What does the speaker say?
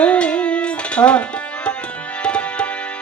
হ্যাঁ।